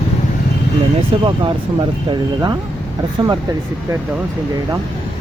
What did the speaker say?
இந்த நெசவாக்கம் அரச மரத்தடியில் தான் அரச மரத்தடி சித்தர் தவம் செஞ்ச இடம்.